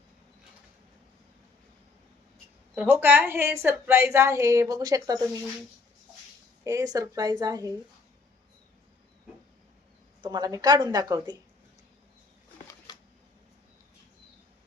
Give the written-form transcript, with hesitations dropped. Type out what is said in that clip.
तर हो का, हे सरप्राईज आहे, बघू शकता तुम्ही, हे सरप्राईज आहे. तुम्हाला मी काढून दाखवते.